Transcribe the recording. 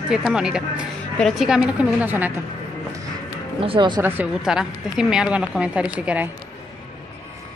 Sí, están bonitas. Pero chicas, a mí los que me gustan son estos. No sé vosotras si os gustará. Decidme algo en los comentarios si queréis.